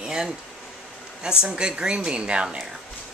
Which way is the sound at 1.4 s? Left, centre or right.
Centre.